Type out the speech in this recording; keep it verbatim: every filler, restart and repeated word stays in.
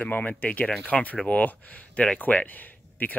The moment they get uncomfortable that I quit. Because